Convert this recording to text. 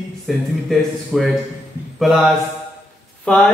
Centimeters squared plus 5.